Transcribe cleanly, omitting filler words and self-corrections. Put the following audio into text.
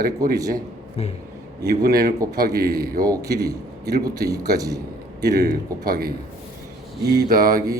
아래꼴이지. 네. 2분의 1 곱하기 요 길이 1부터 2까지 1 곱하기 2 더하기.